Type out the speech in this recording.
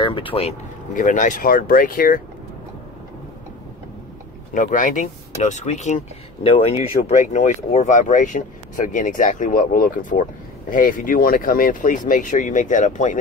In between. Give it a nice hard brake here. No grinding, no squeaking, no unusual brake noise or vibration. So again, exactly what we're looking for. And hey, if you do want to come in, please make sure you make that appointment.